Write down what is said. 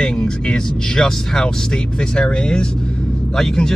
Things is just how steep this area is. Like you can